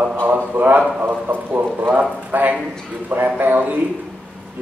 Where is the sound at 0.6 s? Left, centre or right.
Right.